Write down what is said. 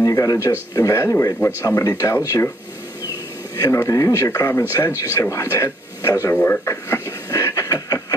You got to just evaluate what somebody tells you. You know, if you use your common sense, you say, well, that doesn't work.